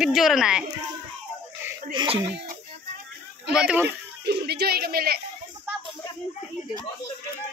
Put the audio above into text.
Video ra na eh. Buat mo. Video kami le.